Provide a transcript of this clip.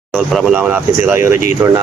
Para malaman natin sira yung radiator na.